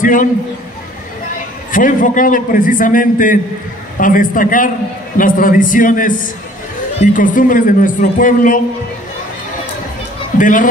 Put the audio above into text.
Fue enfocado precisamente a destacar las tradiciones y costumbres de nuestro pueblo, de la